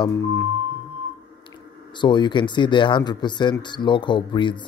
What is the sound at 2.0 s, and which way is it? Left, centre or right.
Speech, centre.